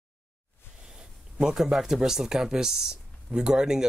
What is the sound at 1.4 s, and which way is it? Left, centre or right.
Speech, centre.